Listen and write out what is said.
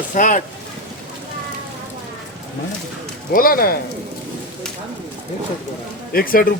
60. बोला ना. 61.